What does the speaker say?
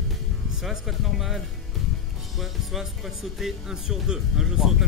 Soit squat normal, soit squat sauté 1 sur 2. Un je saute, un